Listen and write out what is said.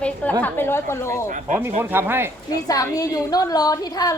ขับไป100 กว่าโล อ๋อมีคนขับให้ มีสามีอยู่โน่นรอที่ท่า